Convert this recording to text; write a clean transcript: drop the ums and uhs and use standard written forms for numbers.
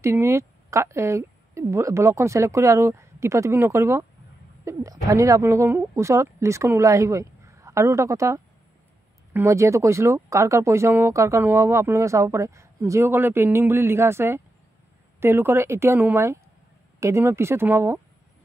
3 minute ব্লকখন select কৰি আৰু টিপা টিপি নকৰিব। ফাইনেলি আপোনালোকৰ ওচৰত লিষ্টখন ওলাই আহিবই। আৰু এটা কথা, মই যিহেতু কৈছিলোঁ কাৰ কাৰ পইচা সোমাব, কাৰ কাৰ নোসোমাব, আপোনালোকে চাব পাৰে। যিসকলে পেণ্ডিং বুলি লিখা আছে, তেওঁলোকৰ এতিয়া নোসোমায়, কেইদিনমান পিছত সোমাব।